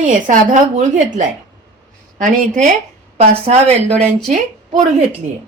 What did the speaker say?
साधा गूळ घेतलाय आणि इथे 5-6 वेलदोड्यांची पूड घेतली.